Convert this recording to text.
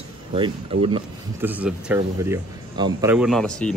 Right? I would not, this is a terrible video, but I would not have seen